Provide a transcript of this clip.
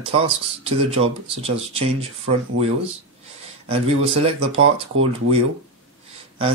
Tasks to the job, such as change front wheels, and we will select the part called wheel, and